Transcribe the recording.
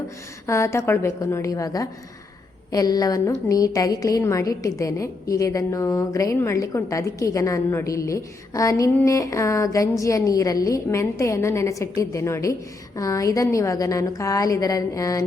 ತಗೊಳ್ಬೇಕು. ನೋಡಿ, ಇವಾಗ ಎಲ್ಲವನ್ನು ನೀಟಾಗಿ ಕ್ಲೀನ್ ಮಾಡಿ ಇಟ್ಟಿದ್ದೇನೆ. ಈಗ ಇದನ್ನು ಗ್ರೈಂಡ್ ಮಾಡಲಿಕ್ಕೆ ಉಂಟು. ಅದಕ್ಕೆ ಈಗ ನಾನು ನೋಡಿ ಇಲ್ಲಿ ನಿನ್ನೆ ಗಂಜಿಯ ನೀರಲ್ಲಿ ಮೆಂತೆಯನ್ನು ನೆನೆಸಿಟ್ಟಿದ್ದೆ ನೋಡಿ. ಇದನ್ನು ಇವಾಗ ನಾನು ಖಾಲಿ ಇದರ.